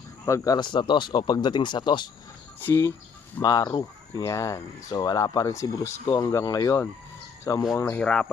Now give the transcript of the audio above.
Pag alas sa tos o pagdating sa tos, si Maru. Yan. So wala pa rin si Brusco hanggang ngayon. So mukhang nahirapan.